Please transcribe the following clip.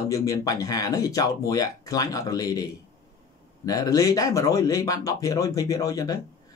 យើងមានបញ្ហាហ្នឹង គេចោតមួយ ខ្លាញ់អត់រលាយទេណា រលាយដែរ100 រលាយបាន10% 20% អញ្ចឹងទៅ។